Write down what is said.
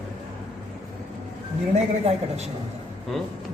निर्णयाकडे काय कटाक्ष होता? हं?